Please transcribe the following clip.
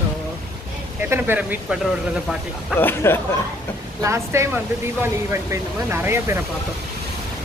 எத்தனை பேரை மீட் பண்ணுறோன்றதை பார்க்கலாம். லாஸ்ட் டைம் வந்து தீபாவளி ஈவெண்ட் போயிருந்தபோது நிறைய பேரை பார்த்தோம்.